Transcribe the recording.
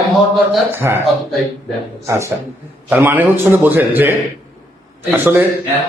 হওয়ার দরকার, অতটাই ব্যায়াম হচ্ছে। আচ্ছা, তার মানে হচ্ছে বোঝেন যে আসলে।